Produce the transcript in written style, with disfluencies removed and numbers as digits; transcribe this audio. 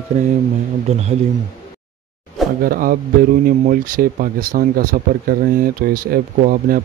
रहे हैं, मैं अब्दुल हलीम हूँ। अगर आप बैरूनी मुल्क से पाकिस्तान का सफ़र कर रहे हैं तो इस ऐप को आपने।